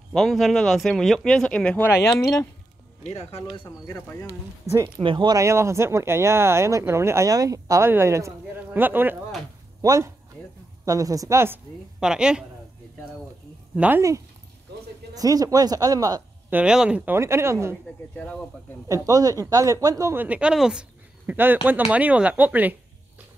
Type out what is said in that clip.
Vamos a ver dónde lo hacemos. Yo pienso que mejor allá, mira. Mira, jalo esa manguera para allá, ¿eh? Sí, mejor allá vas a hacer porque allá no hay problema. Allá ves, a ver la dirección. ¿Cuál? Esa. ¿La necesitas? Sí. ¿Para qué? Para echar agua aquí. Dale. Sí, se puede sacar de pero ya lo necesito. Ahorita. Ahorita hay que echar agua para que Entonces, quitarle el cuento, Carlos. Quitarle el cuento amarillo, la acople.